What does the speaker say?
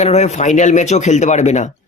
হয়ে ফাইনাল ম্যাচও খেলতে পারবে না।